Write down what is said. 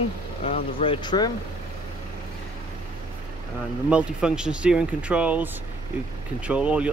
And the red trim and the multifunction steering controls. You control all your